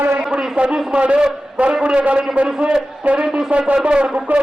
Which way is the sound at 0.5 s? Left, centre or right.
Right.